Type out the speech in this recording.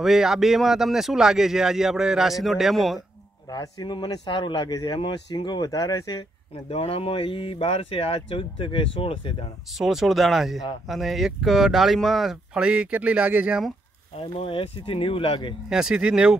હવે આ બેમાં તમને શું લાગે છે? આજે આપણે રાશિનો ડેમો. રાશિનું મને સારું લાગે છે, એમાં શીંગો વધારે છે અને દાણામાં ઈ 12 છે, આ 14 કે 16 છે દાણા. 16 16 દાણા છે. અને એક ડાળીમાં ફળી કેટલી લાગે છે આમાં? એમાં 80 થી 90 લાગે. 80 થી 90.